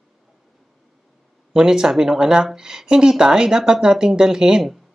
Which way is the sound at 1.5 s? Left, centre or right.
Centre.